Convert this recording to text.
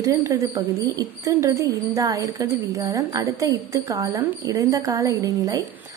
இருன்றது பகுதி, இத்துன்றது இந்தா இருக்கிறது விகாரம், அடுத்த இத்து காலம், இடைந்த கால இடைநிலை.